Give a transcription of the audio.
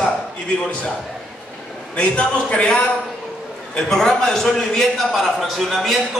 Y vigorizar. Necesitamos crear el programa de suelo y vivienda para fraccionamiento.